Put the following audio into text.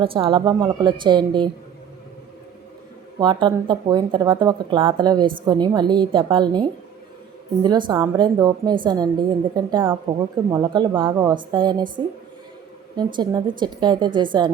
చాలా బాగా మొలకలు వచ్చాయండి. వాటర్ అంతా పోయిన తర్వాత ఒక క్లాత్లో వేసుకొని మళ్ళీ ఈ తెపాలని ఇందులో సాంబ్రాణి ధూపం వేసానండి. ఎందుకంటే ఆ పొగకి మొలకలు బాగా వస్తాయనేసి నేను చిన్నది చిట్కా అయితే చేశాను.